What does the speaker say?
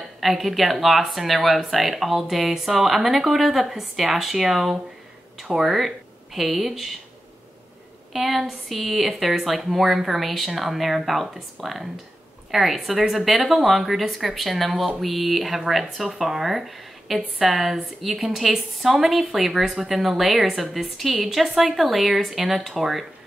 I could get lost in their website all day. So I'm gonna go to the Pistachio Torte page and see if there's like more information on there about this blend. All right, so there's a bit of a longer description than what we have read so far. It says, you can taste so many flavors within the layers of this tea, just like the layers in a torte.